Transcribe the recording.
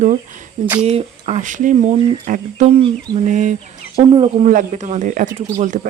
যে আসলে মন একদম মানে অন্যরকম লাগবে তোমাদের, এতটুকু বলতে পারি।